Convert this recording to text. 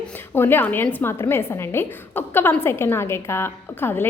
Only onions మాత్రమే వేసానండి. ఒక్క 1 సెకండ్ ఆగాక కదిలే.